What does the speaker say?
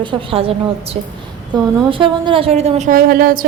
সব সাজানো হচ্ছে। তো নমস্কার বন্ধুরা, আশা করি তোমরা সবাই ভালো আছো।